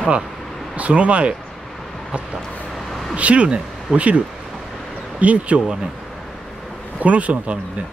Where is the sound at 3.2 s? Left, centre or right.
Right.